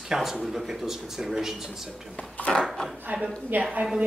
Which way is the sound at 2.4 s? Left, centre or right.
Left.